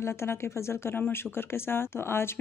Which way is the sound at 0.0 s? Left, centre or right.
Left.